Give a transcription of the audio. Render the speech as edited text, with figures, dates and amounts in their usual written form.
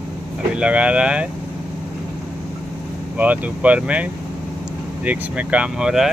अभी लगा रहा है। बहुत ऊपर में रिक्स में काम हो रहा है।